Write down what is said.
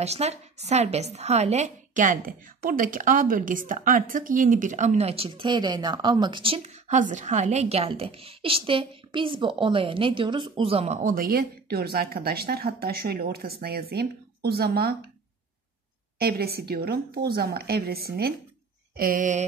Arkadaşlar serbest hale geldi. Buradaki A bölgesi de artık yeni bir aminoaçil tRNA almak için hazır hale geldi. İşte biz bu olaya ne diyoruz? Uzama olayı diyoruz arkadaşlar. Hatta şöyle ortasına yazayım. Uzama evresi diyorum. Bu uzama evresinin